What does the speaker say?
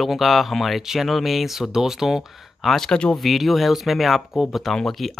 लोगों का हमारे चैनल में। सो दोस्तों, आज का जो वीडियो है उसमें मैं आपको बताऊंगा कि